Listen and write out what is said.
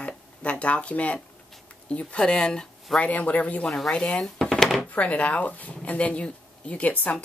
That document, you put in, write in whatever you want to write in, print it out, and then you get something.